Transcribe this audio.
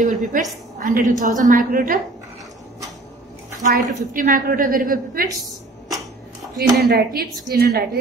Variable pipettes 100 to 1000 microliter, 5 to 50 microliter variable pipettes, clean and dry tips, clean and dry.